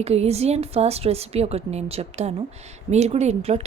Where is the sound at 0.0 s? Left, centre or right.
Right.